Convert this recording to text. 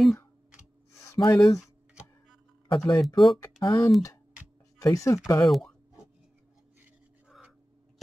Smilers, Adelaide Brooke, and Face of Boe.